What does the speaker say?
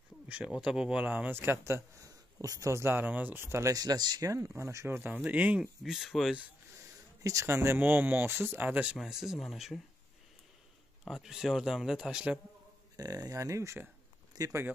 O'sha ota-bobolarimiz, katta ustozlarimiz, ustalar ishlatishgan. Mana shu yordamida eng 100% hech qanday muammosiz adashmaysiz. Mana shu отпись yordamida tashlab, ya'ni o'sha tepaga.